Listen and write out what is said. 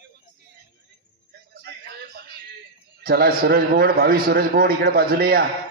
चला सूरज बोर्ड, भावी सूरज बोर्ड इकडे बाजूला या.